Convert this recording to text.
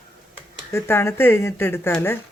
ഇത് തണുത്ത് കഴിഞ്ഞിട്ടെടുത്താൽ